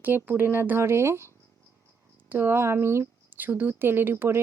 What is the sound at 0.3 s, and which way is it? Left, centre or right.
Speech, right.